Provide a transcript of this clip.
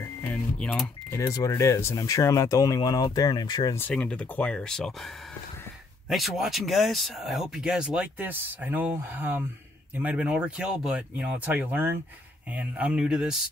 And, you know, it is what it is. And I'm sure I'm not the only one out there, and I'm sure I'm singing to the choir. So thanks for watching, guys. I hope you guys like this. I know it might have been overkill, but, you know, it's how you learn. And I'm new to this.